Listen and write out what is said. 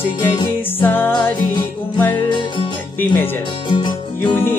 यही सारी उम्र, डी मेजर, यूं ही।